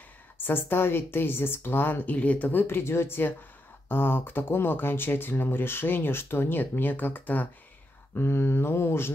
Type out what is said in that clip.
Составить тезис-план, или это вы придете к такому окончательному решению, что нет, мне как-то нужно.